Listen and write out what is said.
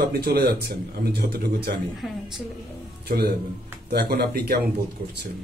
আপনি চলে যাচ্ছেন, আমি যতটুকু জানি। হ্যাঁ, চলে যাবেন। তো এখন আপনি কেমন বোধ করছেন?